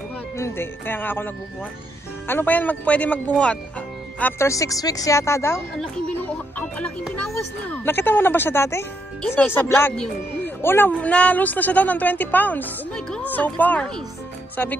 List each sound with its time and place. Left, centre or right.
0.4 s speech: centre